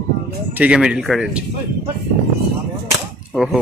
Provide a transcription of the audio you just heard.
ठीक है, मिडिल का रेड। ओहो।